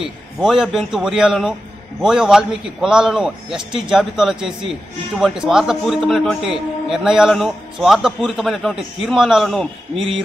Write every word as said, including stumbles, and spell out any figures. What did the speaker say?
బోయ బెంతు ఒరియాలను, బోయ వాల్మీకి కులాలను ఎస్టీ జాబితాలో చేసి ఇటువంటి స్వార్థపూరితమైనటువంటి నిర్ణయాలను, స్వార్థపూరితమైనటువంటి తీర్మానాలను మీరు ఈ